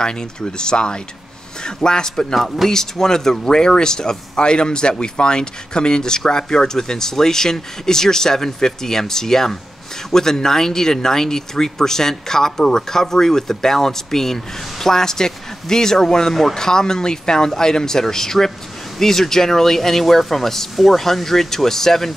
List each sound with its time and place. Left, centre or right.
0.0 s speech: left
2.3 s speech: centre
2.7 s speech: centre